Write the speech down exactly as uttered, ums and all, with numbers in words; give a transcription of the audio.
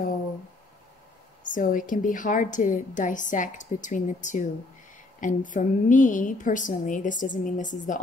So it can be hard to dissect between the two. And for me personally, this doesn't mean this is the